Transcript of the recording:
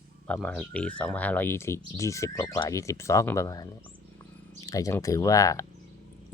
ประมาณปี 2520 20 กว่าๆ22 ประมาณนี้ ก็ยังถือว่า